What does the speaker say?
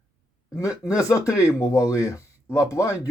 Не затримували Лапландію.